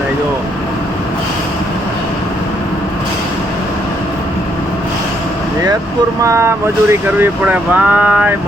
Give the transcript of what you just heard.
જો જેતપુરમાં મજૂરી કરવી પડે ભાઈ.